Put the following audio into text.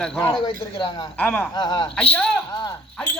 நாடகம் வைத்திருக்கிறாங்க. ஆமா. ஆஹா. ஐயா. ஆ. ஐயா.